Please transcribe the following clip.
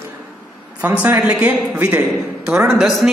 Function એટલે કે વિધેય. ધોરણ 10ની.